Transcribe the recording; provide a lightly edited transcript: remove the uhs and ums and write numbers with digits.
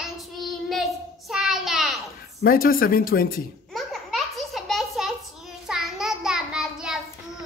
And we make silence. Matthew 7:20. Matthew 7:20, you shall not about their food.